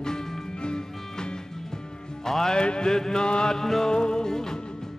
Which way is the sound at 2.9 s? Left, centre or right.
Left.